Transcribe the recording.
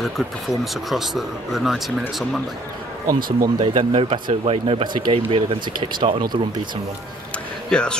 A good performance across the 90 minutes on Monday. On to Monday, then, no better way, no better game really than to kickstart another unbeaten run. Yeah, that's